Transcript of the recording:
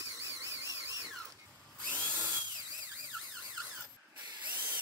(no speech)